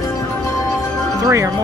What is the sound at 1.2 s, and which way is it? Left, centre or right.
Speech, centre.